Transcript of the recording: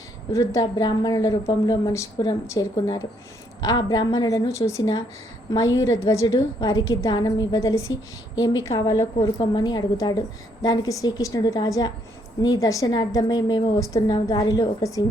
వృద్ధ బ్రాహ్మణుల రూపంలో మణిపురం చేరుకున్నారు. ఆ బ్రాహ్మణులను చూసిన మయూరధ్వజుడు వారికి దానం ఇవ్వదలిసి ఏమి కావాలో కోరుకోమని అడుగుతాడు. దానికి శ్రీకృష్ణుడు, రాజా, నీ దర్శనార్థమై మేము వస్తున్నాం. దారిలో ఒక సింహం.